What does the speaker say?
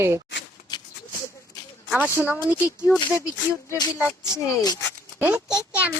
আমার সোনামণিকে cute baby, cute baby লাগছে।